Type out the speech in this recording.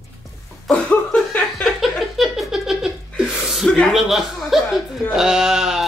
Ibulan lah.